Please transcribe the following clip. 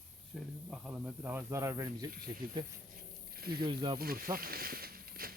Şöyle bir bakalım, etrafa zarar vermeyecek bir şekilde bir göz daha bulursak.